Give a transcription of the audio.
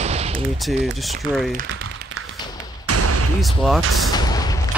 We need to destroy these blocks.